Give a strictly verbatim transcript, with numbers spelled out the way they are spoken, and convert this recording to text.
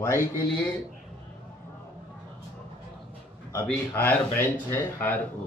सुनवाई के लिए अभी हायर बेंच है, हायर।